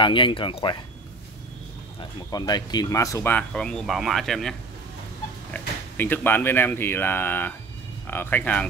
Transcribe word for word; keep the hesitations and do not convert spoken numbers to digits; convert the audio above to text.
Càng nhanh càng khỏe. Đấy, một con Daikin mã số ba, các bác mua báo mã cho em nhé. Đấy, hình thức bán bên em thì là à, khách hàng.